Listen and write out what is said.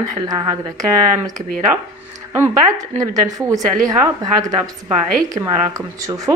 نحلها هكذا كامل كبيرة، ومن بعد نبدا نفوت عليها بهكذا بصباعي كما راكم تشوفوا.